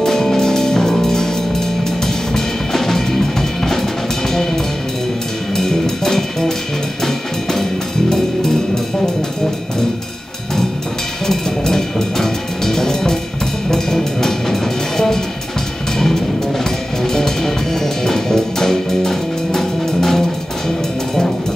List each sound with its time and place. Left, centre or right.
0.0 s music: centre
5.6 s music: centre
11.2 s music: centre
17.0 s music: centre